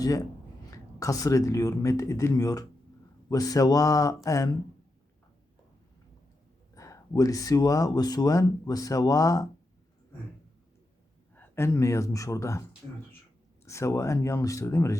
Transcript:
Kasır ediliyor, met edilmiyor. Ve sevaen ve lisiva ve suven ve seva en mi yazmış orada? Evet hocam. Sevaen yanlıştır değil mi?